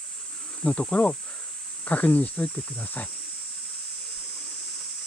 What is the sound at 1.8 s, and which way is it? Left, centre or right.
Speech, left.